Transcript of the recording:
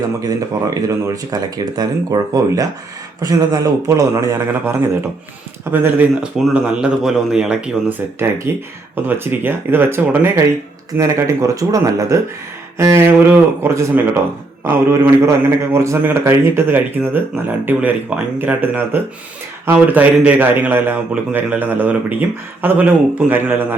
നമുക്കിതിന്റെ പുറം ഇതിലൊന്ന് ഒഴിച്ച് കലക്കിയെടുത്താലും കുഴപ്പമില്ല. പക്ഷേ ഇതിനകത്ത് നല്ല ഉപ്പുള്ളതുകൊണ്ടാണ് ഞാനങ്ങനെ പറഞ്ഞത് കേട്ടോ. അപ്പോൾ എന്തായാലും ഇത് സ്പൂണിലൂടെ നല്ലതുപോലെ ഒന്ന് ഇളക്കി ഒന്ന് സെറ്റാക്കി ഒന്ന് വച്ചിരിക്കുക. ഇത് വെച്ച ഉടനെ കഴിക്കുന്നതിനെക്കാട്ടിയും കുറച്ചുകൂടെ നല്ലത് ഒരു കുറച്ച് സമയം കേട്ടോ, ആ ഒരു മണിക്കൂറോ അങ്ങനെയൊക്കെ കുറച്ച് സമയം കൂടെ കഴിഞ്ഞിട്ട് ഇത് കഴിക്കുന്നത് നല്ല അടിപൊളിയായിരിക്കും. ഭയങ്കരമായിട്ട് ഇതിനകത്ത് ആ ഒരു തൈരിന്റെ കാര്യങ്ങളെല്ലാം പുളിപ്പും കാര്യങ്ങളെല്ലാം നല്ലതുപോലെ പിടിക്കും. അതുപോലെ ഉപ്പും കാര്യങ്ങളെല്ലാം.